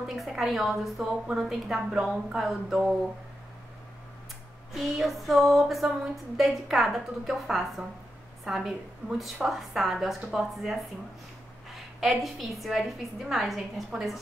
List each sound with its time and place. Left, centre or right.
0.0 s a woman's voice: centre
4.7 s a woman's voice: centre